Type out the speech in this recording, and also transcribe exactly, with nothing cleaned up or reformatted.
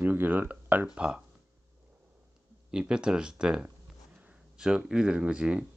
여기를 알파, 이 베타를 했을 때, 즉 이렇게 되는 거지.